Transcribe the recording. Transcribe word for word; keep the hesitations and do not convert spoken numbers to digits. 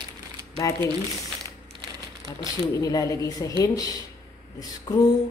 Batteries. Tapos yung inilalagay sa hinge, the screw.